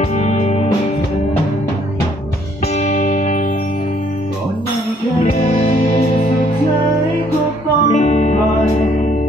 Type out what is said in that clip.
ก็แน่แค่ไหนสุดท้ายก็ต้องปล่อย